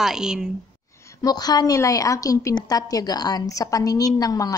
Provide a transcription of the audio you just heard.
Mukha nila'y aking pinagtatiyagaan sa paningin ng mga.